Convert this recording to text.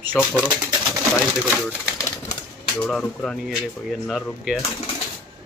शौक करो, साइज देखो, जोड़ा रुक रहा नहीं है। देखो ये नर रुक गया।